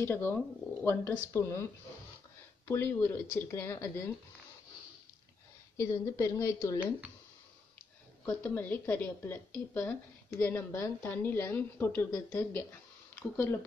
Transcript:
சீரகம் 1.5 ஸ்பூனு, புளி ஊற வச்சுருக்கிறேன் அது. இது வந்து பெருங்காயத்தூள், கொத்தமல்லி, கறிவேப்பிலை. இப்போ இதை நம்ம தண்ணியில் போட்டிருக்கிறத குக்கரில்.